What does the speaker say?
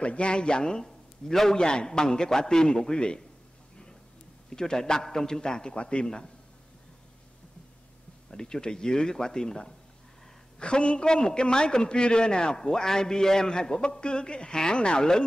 Là dai dẳng lâu dài bằng cái quả tim của quý vị. Đức Chúa Trời đặt trong chúng ta cái quả tim đó, và Đức Chúa Trời giữ cái quả tim đó. Không có một cái máy computer nào của IBM hay của bất cứ cái hãng nào lớn.